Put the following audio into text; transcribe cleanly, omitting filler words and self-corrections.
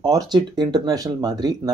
Orchid international மாதிரி.